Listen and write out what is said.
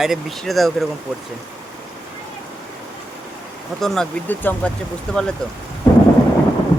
বাইরে বৃষ্টিটা দেখো কিরকম পড়ছে, খতরনাক বিদ্যুৎ চমকাচ্ছে, বুঝতে পারলে তো।